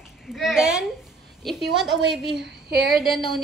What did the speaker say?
Girl. Then, if you want a wavy hair, then no.